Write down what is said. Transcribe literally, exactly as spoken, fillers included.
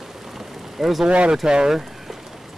There's the water tower.